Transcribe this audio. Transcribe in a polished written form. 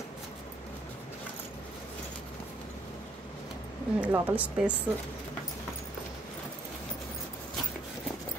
లోపల స్పేస్.